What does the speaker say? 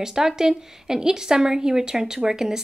Stockton, and each summer he returned to work in the